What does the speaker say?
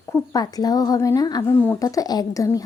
খুব পাতলাও হবে না, আবার মোটা তো একদমই।